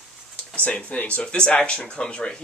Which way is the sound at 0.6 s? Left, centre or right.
Left.